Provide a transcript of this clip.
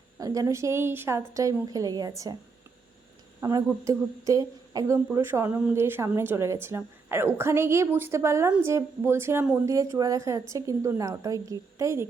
যেন সেই স্বাদটাই মুখে লেগে আছে। আমরা ঘুরতে ঘুরতে একদম পুরো স্বর্ণ মন্দিরের সামনে চলে গেছিলাম। আর ওখানে গিয়ে বুঝতে পারলাম যে বলছিলাম মন্দিরের চূড়া দেখা যাচ্ছে, কিন্তু না, ওটা ওই গেটটাই।